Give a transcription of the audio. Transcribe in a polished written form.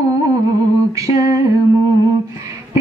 మోక్షము.